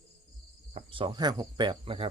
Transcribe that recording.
ครับ2568นะครับ